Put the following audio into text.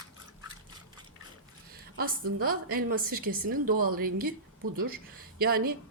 Aslında elma sirkesinin doğal rengi budur. Yani.